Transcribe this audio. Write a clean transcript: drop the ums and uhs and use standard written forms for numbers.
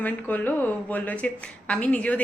Comment করলো, বললো যে আমি নিজেও।